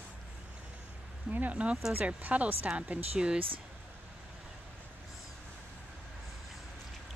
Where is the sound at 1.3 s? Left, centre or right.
Right.